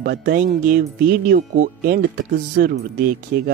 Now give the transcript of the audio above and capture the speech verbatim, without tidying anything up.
बताएंगे। वीडियो को एंड तक जरूर देखिएगा।